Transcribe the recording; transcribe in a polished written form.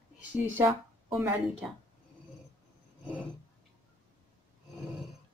هشيشه ومعلكه.